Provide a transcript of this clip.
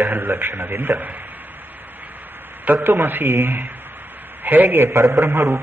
ಲಕ್ಷಣದಿಂದ ತತ್ವಮಸಿ ಹೇಗೆ ಪರಬ್ರಹ್ಮ ರೂಪ.